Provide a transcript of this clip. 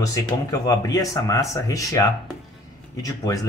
Você como que eu vou abrir essa massa, rechear e depois.